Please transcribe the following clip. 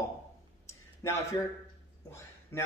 Now, if you're